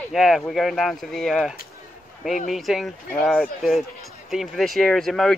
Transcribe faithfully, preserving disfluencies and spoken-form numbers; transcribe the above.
Yeah, we're going down to the uh, main meeting. Uh, the theme for this year is emoji.